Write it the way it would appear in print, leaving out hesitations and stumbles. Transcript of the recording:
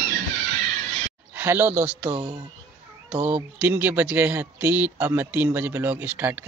Hello दोस्तों, तो दिन के बज गए हैं 3। अब मैं 3 बजे ब्लॉग स्टार्ट कर।